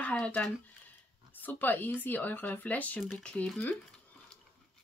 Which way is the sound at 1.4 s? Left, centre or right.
Left.